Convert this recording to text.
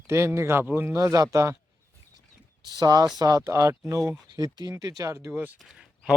त्यांनी घाबरून न जाता 6, 7, 8, 9 हे 3 ते 4 दिवस.